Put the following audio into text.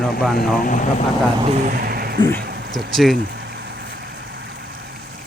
รอบบ้านหนองนะครับ อากาศดี สดชื่น